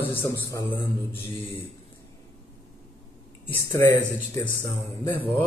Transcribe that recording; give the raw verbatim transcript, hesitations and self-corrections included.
Nós estamos falando de estresse, de tensão nervosa.